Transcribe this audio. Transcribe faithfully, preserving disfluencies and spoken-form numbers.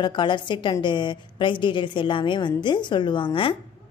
Colour set and price details எல்லாமே வந்து சொல்லுவாங்க.